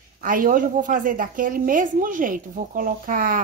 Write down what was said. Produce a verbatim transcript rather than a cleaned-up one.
Aí hoje eu vou fazer daquele mesmo jeito, vou colocar.